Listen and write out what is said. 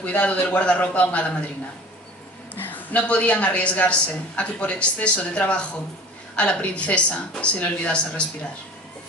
Cuidado del guardarropa a un hada madrina. No podían arriesgarse a que por exceso de trabajo a la princesa se le olvidase respirar.